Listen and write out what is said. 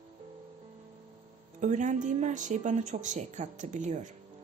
Öğrendiğim her şey bana çok şey kattı biliyorum.